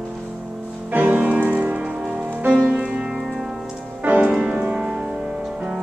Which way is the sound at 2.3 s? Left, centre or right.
Right.